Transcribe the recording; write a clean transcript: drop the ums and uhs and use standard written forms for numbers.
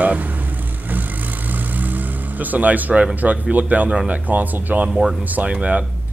Just a nice driving truck. If you look down there on that console, John Morton signed that.